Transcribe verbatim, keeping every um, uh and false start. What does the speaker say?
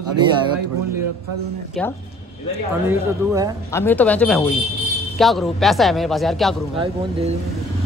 अभी आएगा थोड़ी देर। क्या अमीर तो तू है। अमीर तो मैं मैं हुई, क्या करूँ, पैसा है मेरे पास यार, क्या करूँ मैं। आईफोन दे दूँ।